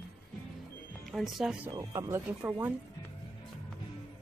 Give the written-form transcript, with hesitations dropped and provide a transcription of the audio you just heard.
and stuff, so I'm looking for one.